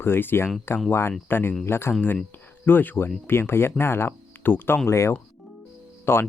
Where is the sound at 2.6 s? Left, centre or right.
Left.